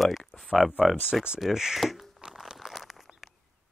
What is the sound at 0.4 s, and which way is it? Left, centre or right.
Speech, centre.